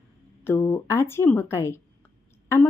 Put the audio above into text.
તો આ છે મકાઈ. આ.